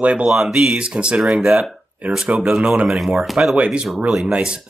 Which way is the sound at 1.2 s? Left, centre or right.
Centre.